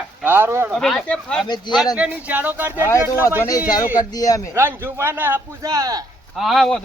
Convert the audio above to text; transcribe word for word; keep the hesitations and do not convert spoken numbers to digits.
સારું હેડો. હા, તે ફટ- અમે જઈએ ને. ફટલેની ચાલો કરી દેજો એટલે હા, એ તો વાંધો નહીં, પછી ચાલુ કરી દઈએ અમે. રંજુબાના હાપુસા. હા હા વાંધો.